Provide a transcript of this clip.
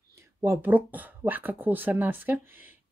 Waa buruq wax ka kuusa naaska.